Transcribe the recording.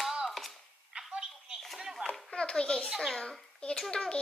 하나 더 이게 있어요. 이게 충전기.